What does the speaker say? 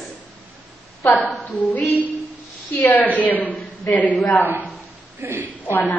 But do we hear Him very well or not?